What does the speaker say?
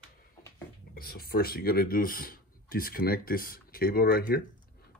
So first you gotta do is disconnect this cable right here.